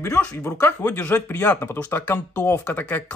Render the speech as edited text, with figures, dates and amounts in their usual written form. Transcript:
Берешь и в руках его держать приятно, потому что окантовка такая.